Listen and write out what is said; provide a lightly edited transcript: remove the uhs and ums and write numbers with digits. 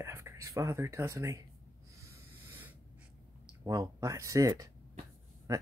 After his father, doesn't he? Well, that's it.